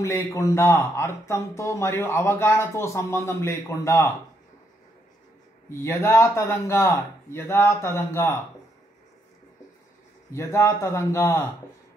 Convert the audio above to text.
లేకుండా, అర్థంతో మరియు అవగాహనతో సంబంధం లేకుండా యథాతథంగా యథాతథంగా యథాతథంగా.